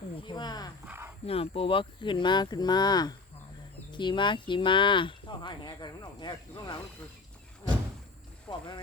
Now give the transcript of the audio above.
ขี่มา น่ะปู่ว่าขึ้นมาขึ้นมา ขี่มาขี่มา เข้าหาแหกันมันออกแหขี่ลงน้ำมันคือปอบ